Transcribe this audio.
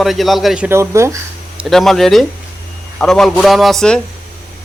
যে লাল গাড়ি সেটা উঠবে, এটা মাল রেডি, আরও মাল গোডাউনও আছে।